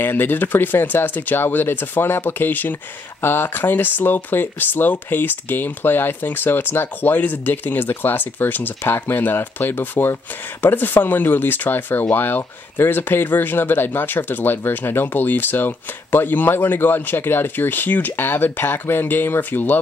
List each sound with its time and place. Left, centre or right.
0.0 s speech: left